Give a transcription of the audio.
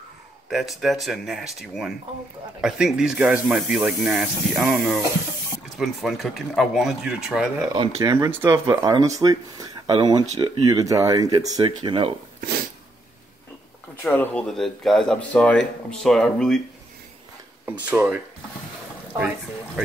That's a nasty one. Oh, God. I think these guys might be nasty. I don't know. It's been fun cooking. I wanted you to try that on camera, but honestly, I don't want you to die and get sick. I'm trying to hold it in, guys. I'm sorry. I'm sorry. I really... I'm sorry. Oh, I see. Are